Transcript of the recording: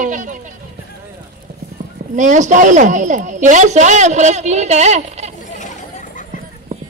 हूँ। नया स्टाइल है? यस सर, फलस्तीन का है।